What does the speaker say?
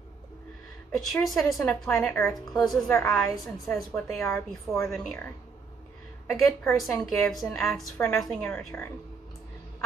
A true citizen of planet Earth closes their eyes and says what they are before the mirror. A good person gives and asks for nothing in return.